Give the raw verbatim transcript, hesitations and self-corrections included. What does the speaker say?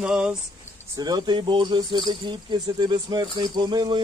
Нас. Святий Боже, святий кріпкий, святий безсмертний, помилуй.